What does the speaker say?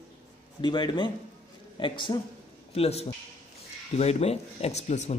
Divide में x plus 1, divide में x plus 1।